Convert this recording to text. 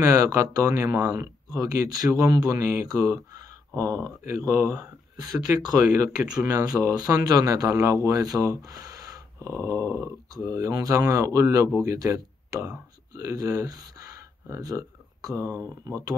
갔더니만 거기 직원분이 이거 스티커 이렇게 주면서 선전해 달라고 해서 그 영상을 올려보게 됐다. 이제 그 뭐.